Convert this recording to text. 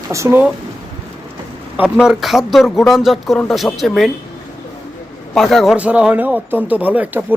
আসলে আপনার খাদ্যর গোডাউনজাতকরণটা সবচেয়ে মেন। পাকা ঘর ছাড়া হয় না, অত্যন্ত ভালো একটা।